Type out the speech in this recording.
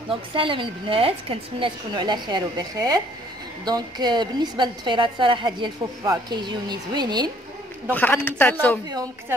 Donc سلام البنات، كنتمنى تكونوا على خير وبخير. Donc بالنسبة للضفيرات صراحة ديال فوفا كيجيوني زوينين، donc غنتهلاو فيهم أكثر.